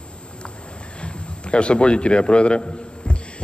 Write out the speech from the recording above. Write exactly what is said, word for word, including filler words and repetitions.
Ευχαριστώ πολύ, κυρία Πρόεδρε.